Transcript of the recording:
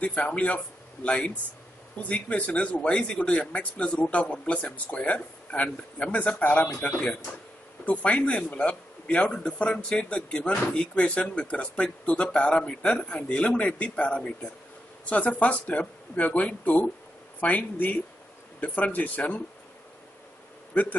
The family of lines whose equation is y is equal to mx plus root of 1 plus m square, and m is a parameter here. To find the envelope, we have to differentiate the given equation with respect to the parameter and eliminate the parameter. So as a first step, we are going to find the differentiation with